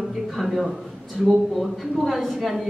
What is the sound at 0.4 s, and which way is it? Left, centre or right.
A man's voice, centre.